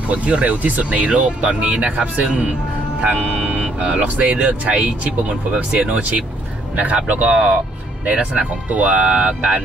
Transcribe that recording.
ผลที่เร็วที่สุดในโลกตอนนี้นะครับ ซึ่งทาง Loxley เลือกใช้ชิปประมวลผลแบบ Siano chip นะครับ แล้วก็ในลักษณะของตัวการ